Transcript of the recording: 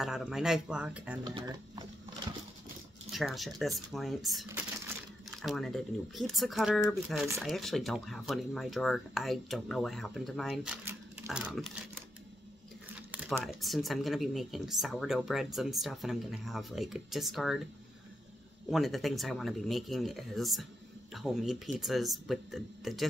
Out of my knife block, and they're trash at this point. I wanted a new pizza cutter because I actually don't have one in my drawer. I don't know what happened to mine. But since I'm going to be making sourdough breads and stuff, and I'm going to have like a discard, one of the things I want to be making is homemade pizzas with the